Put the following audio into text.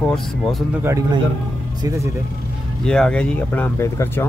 Force बहुत सुंदर गाड़ी बनाई है, सीधे सीधे। ये आ गया जी अपना अम्बेडकर चौक।